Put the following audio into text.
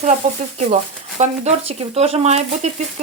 По пів кіло. Помідорчиків теж має бути пів.